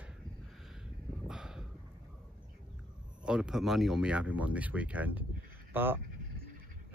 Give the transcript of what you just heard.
I'd have put money on me having one this weekend, but